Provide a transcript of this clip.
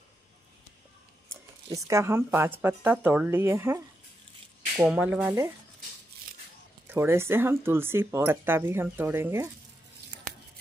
इसका हम 5 पत्ता तोड़ लिए हैं कोमल वाले। थोड़े से हम तुलसी पत्ता भी हम तोड़ेंगे।